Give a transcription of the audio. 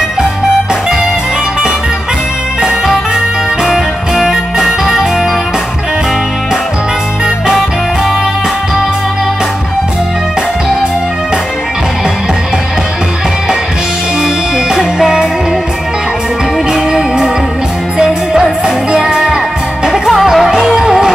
为着困难，海溜溜，前途事业，特别靠。